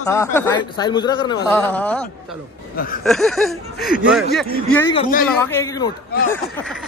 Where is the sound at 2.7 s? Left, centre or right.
Left.